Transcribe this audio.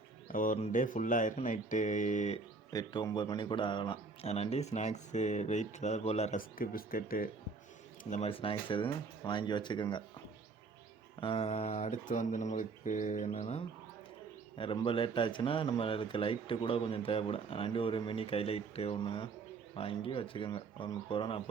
One day ஃபுல்லாக இருக்கும். Night 8-9 மணி கூட ஆகலாம். அதனாண்டி ஸ்நாக்ஸு வெயிட் போல் ரஸ்க்கு, பிஸ்கட்டு இந்த மாதிரி ஸ்நாக்ஸ் எதுவும் வாங்கி வச்சுக்கோங்க. அடுத்து வந்து நம்மளுக்கு என்னென்னா, ரொம்ப லேட் ஆச்சுன்னா நம்மளுக்கு லைட்டு கூட கொஞ்சம் தேவைப்படும். அதனாண்டி ஒரு மினி கை லைட்டு ஒன்று வாங்கி வச்சுக்கோங்க. ஒரு 30 ரூபா 40.